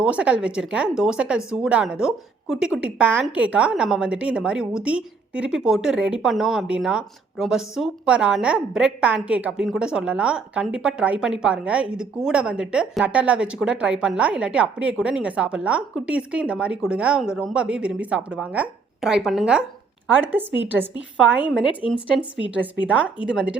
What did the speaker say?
தோசைக்கல் வச்சுருக்கேன். தோசைக்கல் சூடானதும் குட்டி குட்டி பேன் கேக்காக நம்ம வந்துட்டு இந்த மாதிரி ஊற்றி திருப்பி போட்டு ரெடி பண்ணோம் அப்படின்னா ரொம்ப சூப்பரான bread pan cake அப்படின்னு கூட சொல்லலாம். கண்டிப்பாக ட்ரை பண்ணி பாருங்கள். இது கூட வந்துட்டு நட்டெல்லாம் வச்சு கூட ட்ரை பண்ணலாம், இல்லாட்டி அப்படியே கூட நீங்கள் சாப்பிட்லாம். குட்டீஸ்க்கு இந்த மாதிரி கொடுங்க, அவங்க ரொம்பவே விரும்பி சாப்பிடுவாங்க. ட்ரை பண்ணுங்கள். அடுத்த sweet recipe 5 minutes instant sweet recipe தான். இது வந்துட்டு.